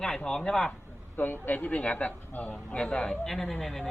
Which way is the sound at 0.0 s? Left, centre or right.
Centre.